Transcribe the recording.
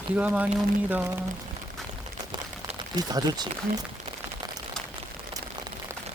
비가 많이 옵니다. 비 다 좋지? 네.